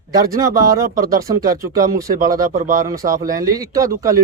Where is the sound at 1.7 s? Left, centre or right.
Centre.